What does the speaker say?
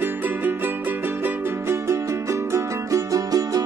(no speech)